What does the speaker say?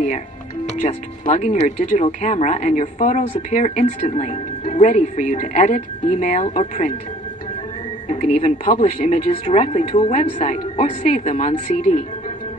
Just plug in your digital camera and your photos appear instantly, ready for you to edit, email, or print. You can even publish images directly to a website or save them on CD.